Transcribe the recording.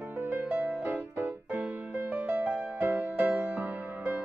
(no speech)